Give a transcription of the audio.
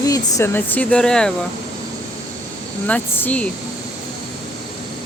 Дивіться на ці дерева. На ці.